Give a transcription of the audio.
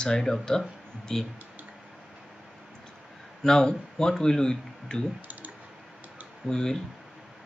Side of the beam. Now what will we do? We will